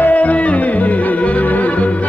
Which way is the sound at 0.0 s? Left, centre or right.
Left.